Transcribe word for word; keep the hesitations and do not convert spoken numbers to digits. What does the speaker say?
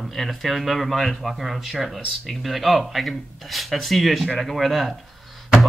And a family member of mine is walking around shirtless. They can be like, oh, I can, that's C J's shirt, I can wear that.